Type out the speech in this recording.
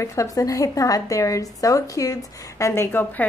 Clips, and I thought they were so cute and they go